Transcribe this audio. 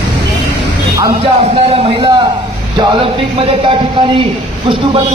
आमच्या असणाऱ्या महिला ज्या ऑलिम्पिकमध्ये त्या ठिकाणी कुस्तीपटू.